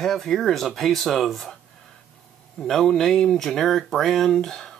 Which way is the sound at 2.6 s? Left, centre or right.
Centre.